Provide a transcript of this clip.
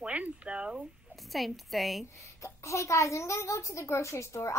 Twins, though. Same thing. Hey guys, I'm gonna go to the grocery store.